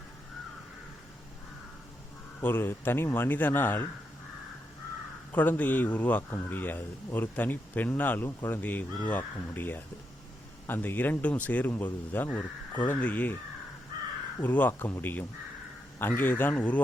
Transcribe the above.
ஒரு தனி மனிதனால் குழந்தையை உருவாக்க முடியாது, ஒரு தனி பெண்ணாலும் குழந்தையை உருவாக்க முடியாது. அந்த இரண்டும் சேரும் பொழுதுதான் ஒரு குழந்தையை உருவாக்க முடியும். அங்கேதான்.